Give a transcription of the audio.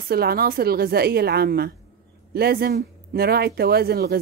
العناصر الغذائية العامة. لازم نراعي التوازن الغذائي.